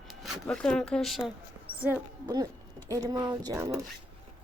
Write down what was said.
Bakın arkadaşlar, size bunu elime alacağımı.